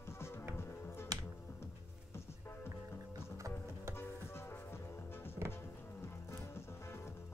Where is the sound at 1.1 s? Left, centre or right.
Right.